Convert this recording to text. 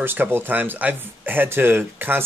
First couple of times I've had to constantly